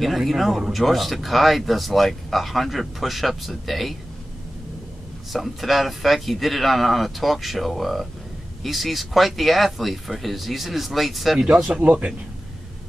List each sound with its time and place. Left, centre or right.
0.0 s speech: centre
5.3 s speech: centre
11.4 s speech: right